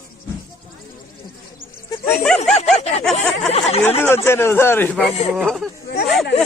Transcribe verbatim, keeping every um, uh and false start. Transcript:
ఎందుకు వచ్చాను ఒకసారి బాబు?